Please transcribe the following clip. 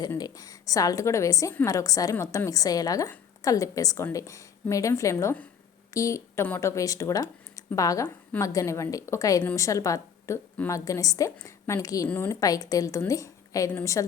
Salt కూడా వేసి మరొకసారి మొత్తం మిక్స్ అయ్యేలాగా కలిదిప్పేసుకోండి. మీడియం ఫ్లేమ్లో ఈ టొమాటో పేస్ట్ కూడా బాగా మగ్గనివ్వండి. ఒక 5 నిమిషాల పాటు మగ్గనిస్తే మనకి నూనె పైకి తేలుతుంది. 5 నిమిషాలు.